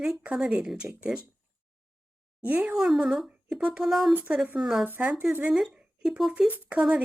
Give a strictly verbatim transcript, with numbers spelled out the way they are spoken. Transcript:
Direkt kana verilecektir. Y hormonu hipotalamus tarafından sentezlenir, hipofiz kana